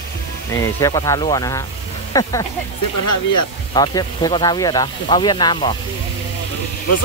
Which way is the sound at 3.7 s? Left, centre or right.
Centre.